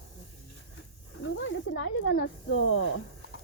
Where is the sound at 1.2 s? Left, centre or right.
Left.